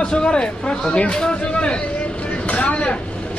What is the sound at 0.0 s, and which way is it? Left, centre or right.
Speech, centre.